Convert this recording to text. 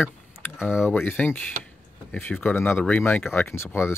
What you think. If you've got another remake, I can supply the